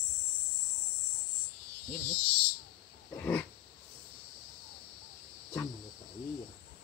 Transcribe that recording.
Mira, mira. Ya no lo traía.